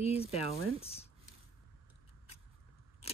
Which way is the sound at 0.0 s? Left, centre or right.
Centre.